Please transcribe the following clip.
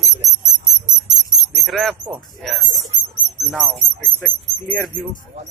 दिख रहा है आपको? Yes, now it's a clear view.